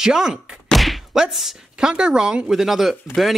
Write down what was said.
Junk. Can't go wrong with another Burning